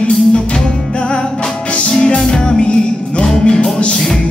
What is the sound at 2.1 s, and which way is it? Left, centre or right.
Music, centre.